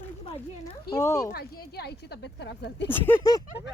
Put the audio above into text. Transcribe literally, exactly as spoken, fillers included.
भाजी आहे ना? हो. हीच ती भाजी आहे जी आईची तब्येत खराब झाली.